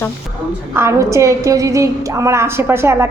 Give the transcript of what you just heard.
আর হচ্ছে কেউ যদি আমার আশেপাশে এলাকা।